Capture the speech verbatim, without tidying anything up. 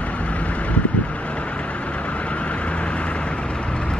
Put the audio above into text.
(no speech)